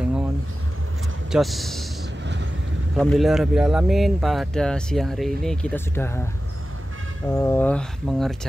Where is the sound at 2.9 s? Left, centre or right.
Centre.